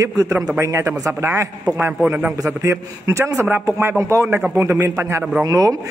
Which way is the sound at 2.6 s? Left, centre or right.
Right.